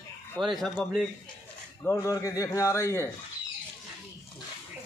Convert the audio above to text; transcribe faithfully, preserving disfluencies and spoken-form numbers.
और ये सब पब्लिक दौड़ दौड़ के देखने आ रही है।